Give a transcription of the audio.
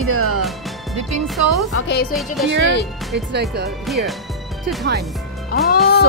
The dipping sauce. OK，所以这个是 Here it's like here two times. 哦。